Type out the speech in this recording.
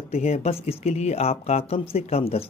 हैं। बस इसके लिए आपका कम से कम 10